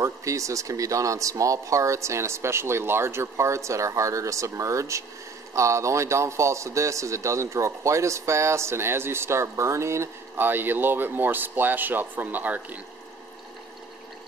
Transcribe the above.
Workpiece. This can be done on small parts and especially larger parts that are harder to submerge. The only downfalls to this is it doesn't drill quite as fast, and as you start burning, you get a little bit more splash up from the arcing.